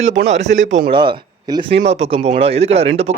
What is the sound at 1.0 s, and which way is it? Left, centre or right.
Speech, centre.